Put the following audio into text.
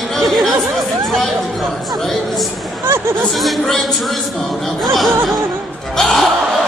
You know you're not supposed to drive the cars, right? This isn't Gran Turismo. Now, come on. Now. Oh!